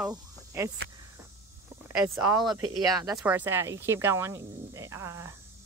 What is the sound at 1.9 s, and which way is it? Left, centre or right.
Speech, centre.